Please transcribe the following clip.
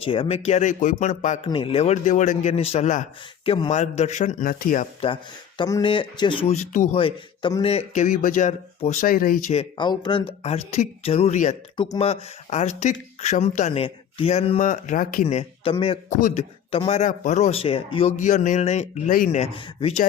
છે. અમે ક્યારેય કોઈપણ પાકની લેવડ દેવડ અંગેની સલાહ કે માર્ગદર્શન નથી આપતા. તમને જે સૂઝતું હોય, તમને કેવી બજાર પોસાઈ રહી છે, આ ઉપરાંત આર્થિક જરૂરિયાત, ટૂંકમાં આર્થિક ક્ષમતાને ધ્યાનમાં રાખીને તમે ખુદ તમારા ભરોસે યોગ્ય નિર્ણય લઈને વિચાર.